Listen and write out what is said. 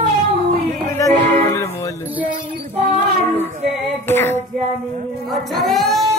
ମୁଇଁ ନେଇ ପାରୁଛେ ଗୋ ଜାନି। ଆଚ୍ଛା ରେ।